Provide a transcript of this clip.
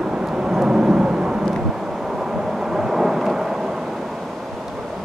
(no speech)